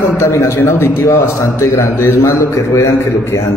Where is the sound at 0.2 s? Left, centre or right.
Left.